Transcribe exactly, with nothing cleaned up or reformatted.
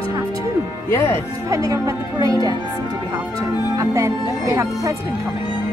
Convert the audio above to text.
Half two. Yes. Depending on when the parade ends, it'll be half two. And then we have the president coming.